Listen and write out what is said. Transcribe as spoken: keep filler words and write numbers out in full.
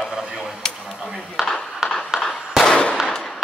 Abrasione, fortunatamente.